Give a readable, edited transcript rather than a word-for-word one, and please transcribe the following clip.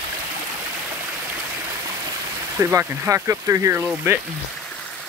See if I can hike up through here a little bit and